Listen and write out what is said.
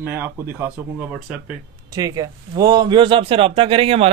मैं आपको दिखा सकूंगा व्हाट्सएप पे। ठीक है, वो व्यूअर्स आपसे राब्ता करेंगे हमारा।